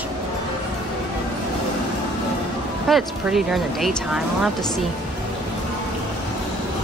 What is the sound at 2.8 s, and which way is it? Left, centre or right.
Speech, centre.